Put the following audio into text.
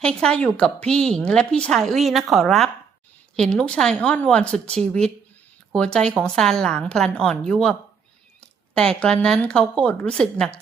ให้ข้าอยู่กับพี่หญิงและพี่ชายอี้นะขอรับ เห็นลูกชายอ้อนวอนสุดชีวิต หัวใจของซานหลางพลันอ่อนยวบ แต่กระนั้นเขาก็อดรู้สึกหนัก